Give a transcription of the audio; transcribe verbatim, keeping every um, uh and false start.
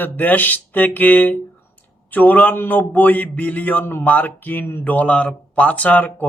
দেশ থেকে চৌরানব্বই বিলিয়ন মার্কিন ডলার পাচার।